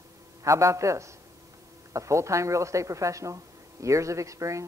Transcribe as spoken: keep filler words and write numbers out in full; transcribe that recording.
How about this? A full-time real estate professional, years of experience.